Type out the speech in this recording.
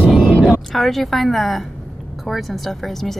How did you find the chords and stuff for his music?